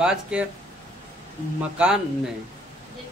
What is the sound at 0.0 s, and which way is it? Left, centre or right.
Speech, centre.